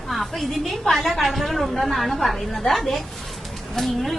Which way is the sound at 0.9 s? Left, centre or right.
Centre.